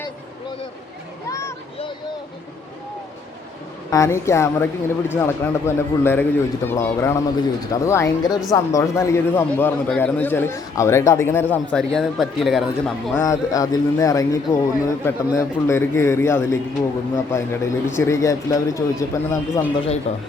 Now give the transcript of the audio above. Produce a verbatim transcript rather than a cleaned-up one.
ഞാൻ ഈ ക്യാമറയ്ക്ക് ഇങ്ങനെ പിടിച്ച് നടക്കണ കണ്ടപ്പോൾ എന്റെ പിള്ളേരൊക്കെ ചോദിച്ചിട്ട് വ്ളോഗറാണെന്നൊക്കെ ചോദിച്ചിട്ട് അത് ഭയങ്കര ഒരു സന്തോഷം നൽകിയൊരു സംഭവമായിരുന്നു കേട്ടോ. കാരണം എന്ന് വെച്ചാൽ അവരായിട്ട് അധികം നേരം സംസാരിക്കാൻ പറ്റിയില്ല. കാരണം എന്ന് വെച്ചാൽ നമ്മൾ അത് അതിൽ നിന്ന് ഇറങ്ങി പോകുന്നത് പെട്ടെന്ന് പിള്ളേർ കയറി അതിലേക്ക് പോകുന്നു. അപ്പോൾ അതിന്റെ ഇടയിൽ ഒരു ചെറിയ ഗ്യാപ്പിൽ അവർ ചോദിച്ചപ്പോൾ തന്നെ നമുക്ക് സന്തോഷമായിട്ടോ.